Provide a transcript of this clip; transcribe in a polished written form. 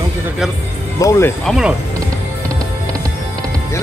Tengo que sacar doble. Vámonos.